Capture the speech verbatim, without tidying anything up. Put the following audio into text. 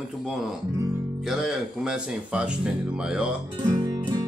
Muito bom não. Que ela começa em Fá sustenido maior.